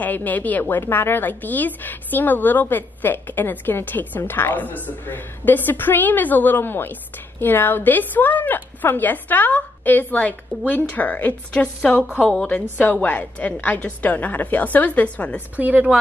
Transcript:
Maybe it would matter. Like these seem a little bit thick and it's gonna take some time. How's the Supreme? The Supreme is a little moist. You know, this one from YesStyle is like winter. It's just so cold and so wet and I just don't know how to feel. So is this one, this pleated one.